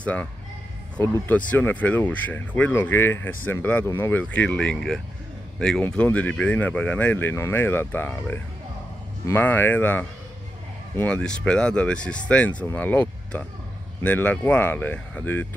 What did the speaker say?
Colluttazione feroce, quello che è sembrato un overkilling nei confronti di Pierina Paganelli non era tale, ma era una disperata resistenza, una lotta nella quale addirittura